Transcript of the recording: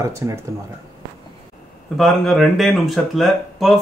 அரைச்சுன்னு எடுத்துன்னு வரேன். பாருங்க, 2 நிமிஷத்தில்.